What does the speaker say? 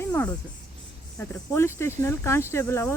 ಮಾಡೋದು. ಹತ್ರ police ಸ್ಟೇಷನಲ್ಲಿ constable ಅವ.